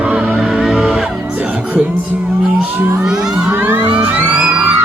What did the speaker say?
จากคนที่ไม่เชื่อเรื่องหัวใจ